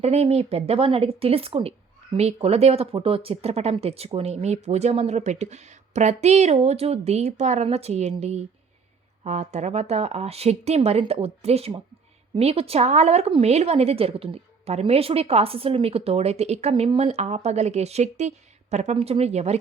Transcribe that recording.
వెంటనే మీ పెద్దవారిని అడిగి తెలుసుకోండి. మీ కులదేవత ఫోటో చిత్రపటం తెచ్చుకొని మీ పూజా మందిరంలో పెట్టి ప్రతిరోజు దీపారాధన చేయండి. ఆ తర్వాత ఆ శక్తి మరింత ఉద్రేశమవుతుంది. మీకు చాలా వరకు మేలు అనేది జరుగుతుంది. పరమేశ్వరుడి ఆశీస్సులు మీకు తోడైతే ఇక మిమ్మల్ని ఆపగలిగే శక్తి ప్రపంచంలో ఎవరికి.